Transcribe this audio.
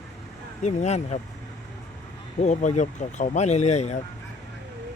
ทีมงานครับ ผู้อพยพก็เข้ามาเรื่อยๆครับ